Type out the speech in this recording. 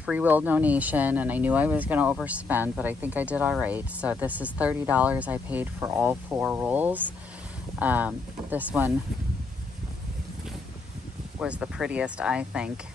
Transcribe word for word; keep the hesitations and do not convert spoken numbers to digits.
Free will donation, and I knew I was gonna overspend, but I think I did all right. So this is thirty dollars I paid for all four rolls. Um, this one was the prettiest, I think.